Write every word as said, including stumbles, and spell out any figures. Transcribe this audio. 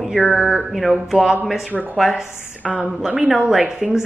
Your, you know, Vlogmas requests. Um, let me know like things.